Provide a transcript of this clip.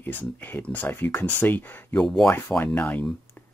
isn't hidden. So if you can see your Wi-Fi name